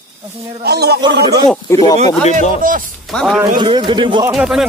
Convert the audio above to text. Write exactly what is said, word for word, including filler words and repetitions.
Langsung nyari Allah Akbar, gede banget. Oh, itu apa gede banget. Anjir, gede banget, men.